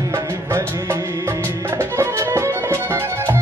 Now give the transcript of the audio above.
भली।